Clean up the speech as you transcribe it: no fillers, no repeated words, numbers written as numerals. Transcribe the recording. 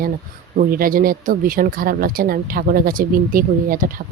জানো। মুরগিটার জন্য এত ভীষণ খারাপ লাগছে না, আমি ঠাকুরের কাছে বিনতি করি এত ঠাকুর।